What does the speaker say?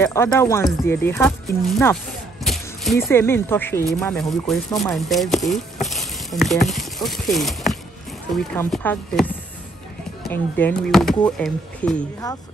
The other ones there, they have enough. Me say me ntɔ Hwee ma me ho because it's not my birthday. And then okay, so we can pack this and then we will go and pay. We have.